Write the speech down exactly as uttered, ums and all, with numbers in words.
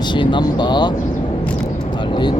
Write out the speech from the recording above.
시 남바 달린.